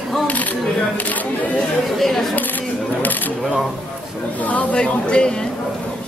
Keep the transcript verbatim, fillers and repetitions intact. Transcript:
Merci vraiment. Ah bah écoutez, hein.